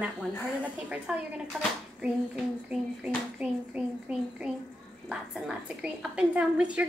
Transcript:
That one part of the paper towel, you're going to color green, green, green, green, green, green, green, green. Lots and lots of green up and down with your